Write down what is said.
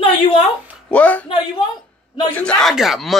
No, you won't. What? No, you won't. No, you not. I got money.